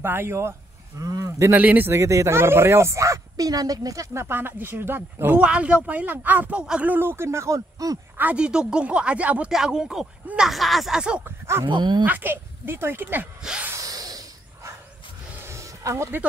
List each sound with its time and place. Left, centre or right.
0.0 s speech: right
1.5 s speech: right
1.9 s speech: right
4.1 s speech: right
5.4 s speech: centre; by 8.0 s right
8.4 s speech: centre
9.5 s speech: centre
10.5 s speech: centre
11.0 s speech: centre
11.2 s speech: right
11.6 s speech: right
12.0 s speech: right
13.7 s snort: right
15.4 s a sound: right